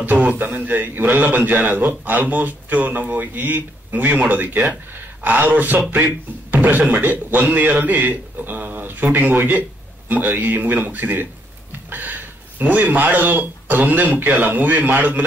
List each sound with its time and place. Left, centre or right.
0.3 s a man's voice: right